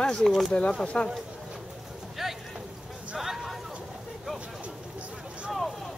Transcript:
Más y volverá a pasar.